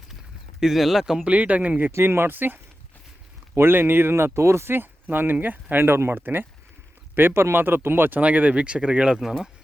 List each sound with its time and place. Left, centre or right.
0.6 s speech: centre
1.2 s speech: right
1.9 s speech: right
5.8 s speech: right
8.2 s speech: right; by 9.5 s centre